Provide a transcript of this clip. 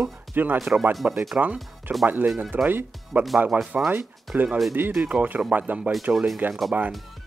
យើងអាចច្របាច់បិទអេក្រង់ច្របាច់លេងតន្ត្រីបិទបើក Wi-Fi ភ្លើង LED ឬក៏ច្របាច់ដើម្បីចូលលេងហ្គេមក៏បាន។